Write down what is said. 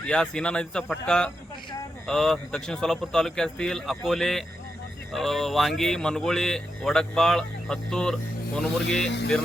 या सीना नदीचा फटका दक्षिण सोलापूर तालुक्यातील अकोले, वांगी, मनगोळी, वडकबाळ, हत्तूर, होनमुर्गी,